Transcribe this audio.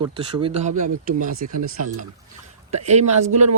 করতে সুবিধা হবে। আমি একটু মাছ এখানে ছাড়লাম। তা এই মাছগুলোর